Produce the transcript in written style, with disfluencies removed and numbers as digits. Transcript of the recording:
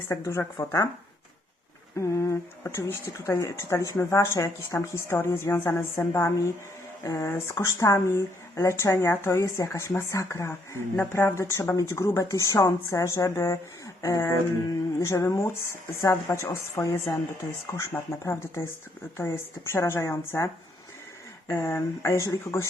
Tak duża kwota. Oczywiście tutaj czytaliśmy Wasze jakieś tam historie związane z zębami, z kosztami leczenia. To jest jakaś masakra. Naprawdę trzeba mieć grube tysiące, żeby móc zadbać o swoje zęby. To jest koszmar, naprawdę to jest przerażające. A jeżeli kogoś